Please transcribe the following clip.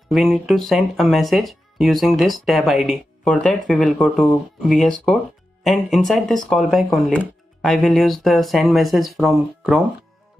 We need to send a message using this tab ID. For that, we will go to VS Code, and inside this callback only, I will use the send message from Chrome.